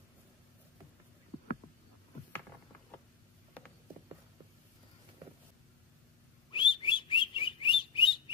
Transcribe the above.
(no speech)